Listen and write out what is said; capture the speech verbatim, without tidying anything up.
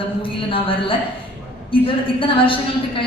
மூவியில் நான் வரல. இது இத்தனை வருஷங்களுக்கு.